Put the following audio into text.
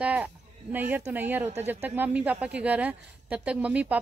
है नैहर तो नैहर होता है, जब तक मम्मी पापा के घर है तब तक मम्मी पापा।